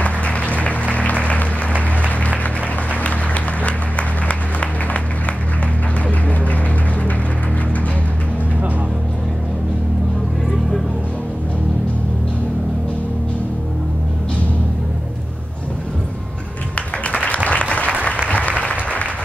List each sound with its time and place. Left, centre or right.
0.0 s music: left
3.0 s music: left
4.3 s applause: left
6.0 s music: left
16.7 s music: left
17.5 s applause: left